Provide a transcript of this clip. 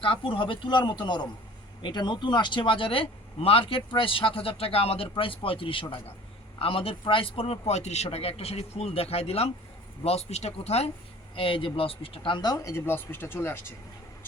কাপড় হবে তুলার মতো নরম। এটা নতুন আসছে বাজারে। মার্কেট প্রাইস 7000 টাকা, আমাদের প্রাইস 3500 টাকা। আমাদের প্রাইস পড়বে 3500 টাকা। একটা শাড়ি ফুল দেখাই দিলাম। ব্লাউজ পিসটা কোথায়? এই যে ব্লাউজ পিসটা টান দাও, এই যে ব্লাউজ পিসটা চলে আসছে।